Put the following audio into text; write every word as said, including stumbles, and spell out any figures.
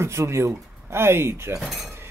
Meu, aici.